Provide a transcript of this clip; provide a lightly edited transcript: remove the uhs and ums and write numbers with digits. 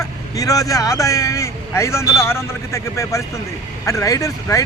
ఈరోజు ఆదాయం 500 600కి తగ్గిపోయే పరిస్థితి ఉంది. అంటే రైడర్స్.